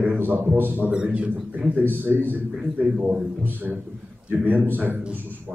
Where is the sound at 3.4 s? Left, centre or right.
Right.